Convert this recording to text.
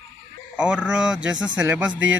और जैसे सिलेबस दिए।